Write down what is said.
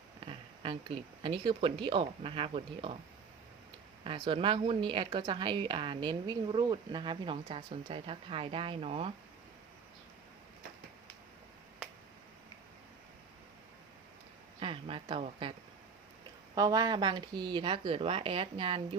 อังกฤษ อันนี้คือผลที่ออกนะคะ ผลที่ออก ส่วนมากหุ้นนี้แอดก็จะให้เน้นวิ่งรูดนะคะ พี่น้องจ๋าสนใจทักทายได้เนาะ มาต่อกัน เพราะว่าบางทีถ้าเกิดว่าแอดงานย